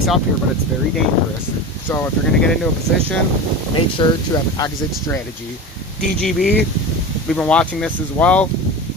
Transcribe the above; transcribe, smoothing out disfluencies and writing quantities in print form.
Up here, but it's very dangerous. So if you're going to get into a position, make sure to have exit strategy. DGB, we've been watching this as well.